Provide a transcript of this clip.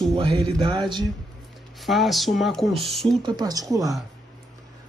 Sua realidade, faça uma consulta particular.